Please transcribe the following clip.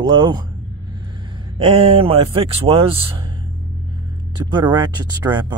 Low. And my fix was to put a ratchet strap